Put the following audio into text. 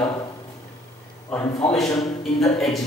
Or information in the.